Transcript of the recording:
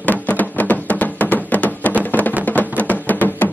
(no speech)